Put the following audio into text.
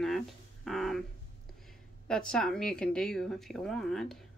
That. That's something you can do if you want.